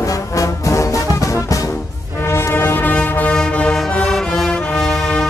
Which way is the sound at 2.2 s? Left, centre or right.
Left.